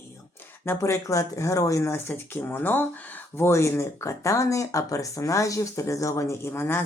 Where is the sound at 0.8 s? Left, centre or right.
Left.